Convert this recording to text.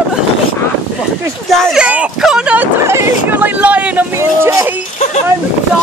Just get Jake, Connor, don't! You're like lying on me and Jake. I'm